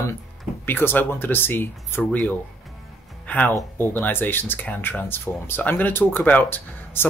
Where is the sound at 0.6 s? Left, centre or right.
Left.